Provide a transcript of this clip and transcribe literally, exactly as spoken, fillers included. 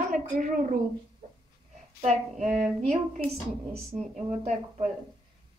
На кожуру. Так, э, вилкой с, с, вот так по,